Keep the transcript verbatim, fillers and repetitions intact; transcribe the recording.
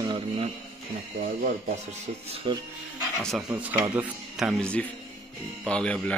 Kənarından knopkaları var, basırsınız, çıxır, asanlıqla çıxardıb təmizləyib bağlaya bilər.